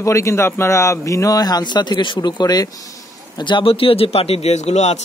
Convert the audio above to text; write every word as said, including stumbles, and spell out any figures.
পরে কিন্তু আপনারা বিনয় হানসা থেকে শুরু করে যাবতীয় যে পার্টি ড্রেসগুলো আছে।